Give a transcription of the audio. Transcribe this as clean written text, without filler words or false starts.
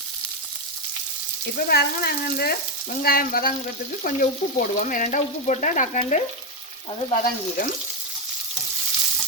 இப்போ பாருங்க, நாங்கள் இந்த வெங்காயம் வதங்குறதுக்கு கொஞ்சம் உப்பு போடுவோம். ஏன்னாண்டா உப்பு போட்டால் டக்காண்டு அது வதங்கிடும்.